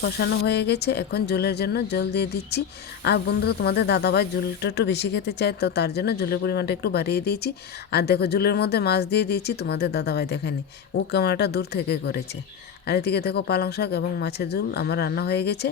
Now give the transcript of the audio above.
কষানো হয়ে গেছে, এখন ঝোলের জন্য জল দিয়ে দিচ্ছি। আর বন্ধুরা, তোমাদের দাদাভাই ঝোলটা একটু বেশি খেতে চায়, তো তার জন্য ঝোলের পরিমাণটা একটু বাড়িয়ে দিয়েছি। আর দেখো ঝোলের মধ্যে মাছ দিয়ে দিয়েছি, তোমাদের দাদাভাই দেখেনি, ও ক্যামেরাটা দূর থেকে করেছে। আর এদিকে দেখো পালং শাক এবং মাছের ঝোল আমার রান্না হয়ে গেছে।